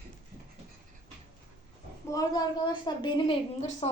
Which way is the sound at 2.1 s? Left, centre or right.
Centre.